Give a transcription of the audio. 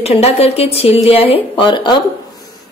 ठंडा करके छील लिया है और अब।